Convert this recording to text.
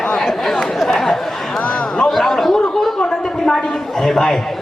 No problem. கூறு கூறு கொண்டு வந்து இப்படி மாட்டிக்குது. அரே பாய்.